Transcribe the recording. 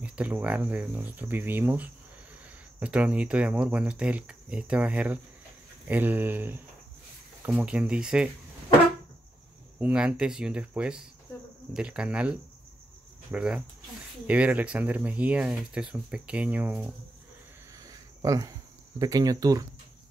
Este lugar donde nosotros vivimos, nuestro nidito de amor. Bueno, este va a ser el, como quien dice, un antes y un después del canal, ¿verdad? Ever Alexander Mejía, este es un pequeño, bueno, un pequeño tour.